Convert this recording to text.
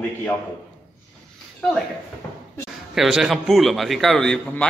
Wikkie appel. Is wel lekker. Oké, we zijn gaan poelen, maar Ricardo die maakt.